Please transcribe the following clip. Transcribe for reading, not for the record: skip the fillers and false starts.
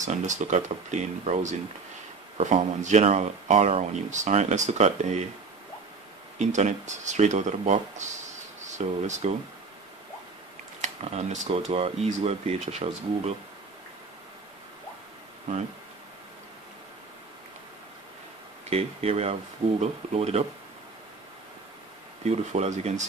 And just look at a plain browsing performance, general all around use. Alright, let's look at the internet straight out of the box. So let's go and let's go to our easy web page such as Google. Alright, okay, here we have Google loaded up. Beautiful, as you can see.